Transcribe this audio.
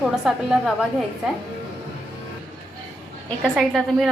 थोडासा आपल्याला रवा घ्यायचा आहे. एका साईडला तर मी.